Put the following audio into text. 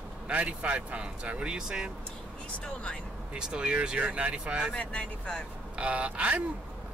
95 pounds. All right, what are you saying? He stole mine. He stole yours. You're at 95? I'm at 95. I'm.